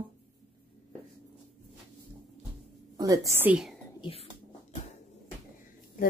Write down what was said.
Let's see if.